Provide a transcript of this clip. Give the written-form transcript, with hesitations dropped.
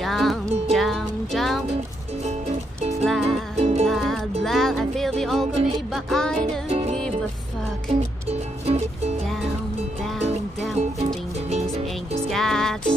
Jump, jump, jump. Blah, blah, blah. I feel the alchemy, but I don't give a fuck. Down, down, down, bending the knees and your skirt.